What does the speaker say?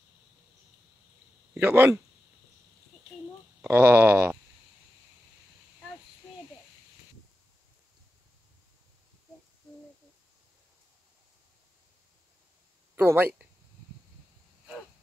You got one? It came off. Oh. That was smeared it. Yes, I'm ready. Go on, mate.